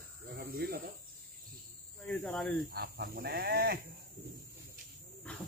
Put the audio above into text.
Alhamdulillah toh. Ini carane. Abang meneh.